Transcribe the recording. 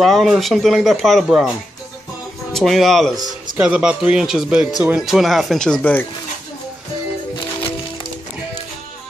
Brown or something like that. Powder brown. $20. This guy's about 3 inches big, 2.5 inches big.